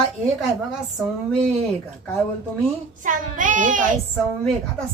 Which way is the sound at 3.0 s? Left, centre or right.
Right.